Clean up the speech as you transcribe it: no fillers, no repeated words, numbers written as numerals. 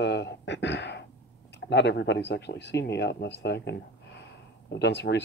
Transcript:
Not everybody's actually seen me out in this thing, and I've done some research.